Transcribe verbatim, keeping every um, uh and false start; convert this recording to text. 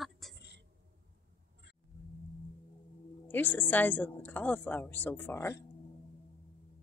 Here's the size of the cauliflower so far.